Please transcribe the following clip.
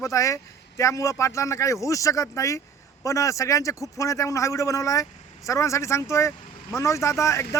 आहे, त्यामुळं पाटलांना काही होऊच शकत नाही. पण सगळ्यांचे खूप फोन आहेत, त्यामुळे हा व्हिडिओ बनवला आहे. सर्वांसाठी सांगतोय, मनोज दादा एकदम.